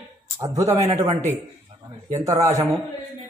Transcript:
అద్భుతమైనటువంటి యంత్రరాజము.